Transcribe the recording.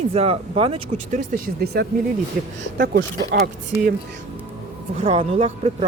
За баночку 460 мл. Також в акції в гранулах приправа.